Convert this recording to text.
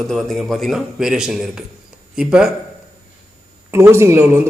வந்து பார்த்தீங்கன்னா வேரியேஷன் இருக்குது. இப்போ க்ளோசிங் லெவல் வந்து.